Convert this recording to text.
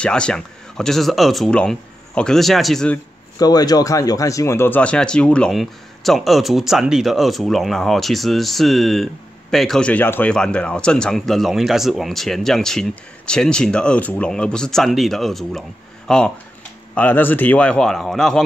遐想，哦，就是二足龙，哦，可是现在其实各位就有看新闻都知道，现在几乎龙这种二足站立的二足龙啦，其实是被科学家推翻的啦。正常的龙应该是往前这样前倾的二足龙，而不是站立的二足龙。哦，好了，那是题外话了哈。那荒。